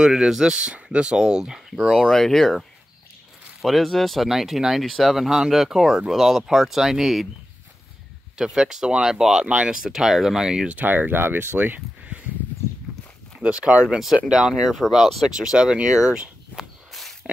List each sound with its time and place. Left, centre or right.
0.0 s speech: centre
3.6 s speech: centre
8.4 s speech: centre
10.8 s speech: right
12.0 s a sound: right
13.4 s speech: centre
16.9 s a sound: centre